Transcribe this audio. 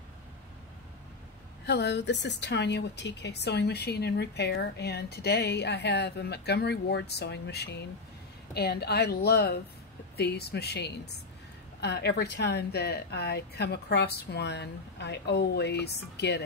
Hello, this is Tanya with TK Sewing Machine and Repair, and today I have a Montgomery Ward sewing machine, and I love these machines. Every time that I come across one, I always get